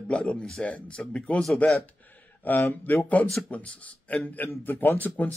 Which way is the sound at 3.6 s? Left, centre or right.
Left.